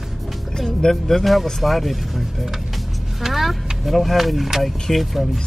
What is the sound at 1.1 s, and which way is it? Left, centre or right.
Speech, centre.